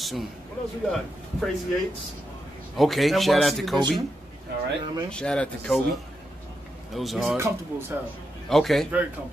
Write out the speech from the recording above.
Soon. What else we got? Crazy Eights. Okay, shout out to Kobe. All right. You know what I mean? Shout out to Kobe. Those are hard. Comfortable as hell. Okay. Very comfortable.